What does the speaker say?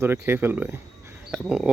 ধরে খেয়ে ফেলবে এবং।